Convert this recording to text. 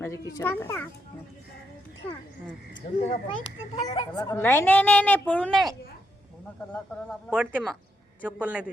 माझ्या खिशात काय? नाही नाही नाही नाही, पळू नाही, पडते मग. चप्पल नाही तुझी.